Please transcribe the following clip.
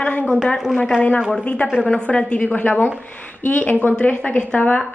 Ganas de encontrar una cadena gordita, pero que no fuera el típico eslabón, y encontré esta que estaba